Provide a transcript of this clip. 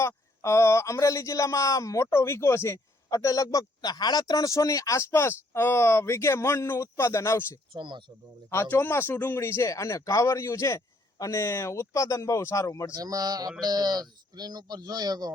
અમરેલી જિલ્લામાં મોટો વીઘો છે, એટલે લગભગ 350ની આસપાસ વીઘે મણનું ઉત્પાદન આવશે. ચોમાસું ડુંગળી. આ ચોમાસું ડુંગળી છે અને ઘાવરિયું છે અને ઉત્પાદન બહુ સારું મળશે. એમાં આપણે સ્ક્રીન ઉપર જોઈ શકો.